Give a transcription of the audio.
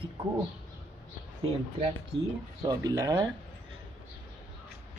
Ficou. Você entrar aqui, sobe lá.